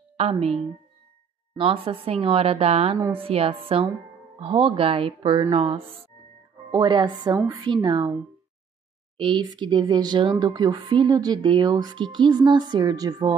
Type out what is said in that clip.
Amém. Nossa Senhora da Anunciação, rogai por nós. Oração final. Eis que desejando que o Filho de Deus, que quis nascer de vós,